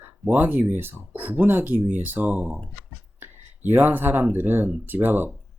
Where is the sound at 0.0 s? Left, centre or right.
Right.